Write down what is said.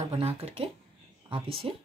बना करके आप इसे।